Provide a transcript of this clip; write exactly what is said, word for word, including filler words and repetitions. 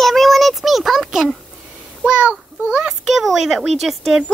Everyone, it's me, Pumpkin. Well, the last giveaway that we just did.